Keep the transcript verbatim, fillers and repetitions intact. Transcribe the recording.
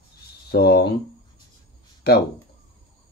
สอง เก้า